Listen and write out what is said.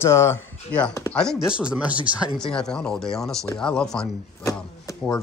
Yeah, I think this was the most exciting thing I found all day, honestly. I love finding horror.